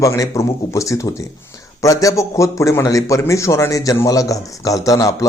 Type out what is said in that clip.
बांगणे प्रमुख उपस्थित होते. प्राध्यापक खोत पुढे म्हणाले, परमेश्वराने जन्माला घालताना आपला.